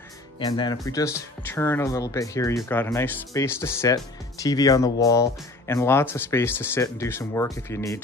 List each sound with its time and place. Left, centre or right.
0.4 s speech: centre